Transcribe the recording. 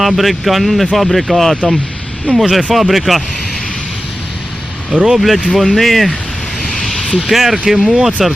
Фабрика, ну не фабрика, а там, ну може, і фабрика. Роблять вони цукерки Моцарт.